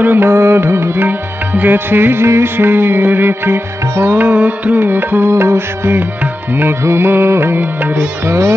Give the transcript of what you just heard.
মাধুরী গেছে যে সে রেখে পত্র পুষ্পে মধুময় রেখা।